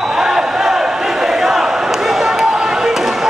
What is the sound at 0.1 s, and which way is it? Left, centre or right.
Crowd, centre.